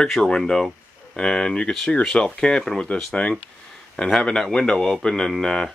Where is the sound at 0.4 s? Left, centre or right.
Centre.